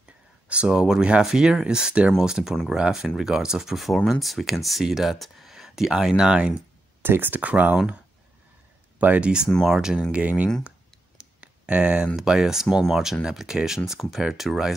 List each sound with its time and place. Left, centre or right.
0.5 s speech: centre
7.0 s speech: right
8.9 s speech: right
9.7 s speech: centre
10.1 s speech: right
11.1 s clicking: centre
12.2 s speech: centre